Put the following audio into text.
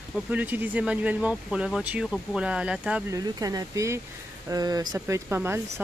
On peut l'utiliser manuellement pour la voiture, pour la table, le canapé. Ça peut être pas mal ça.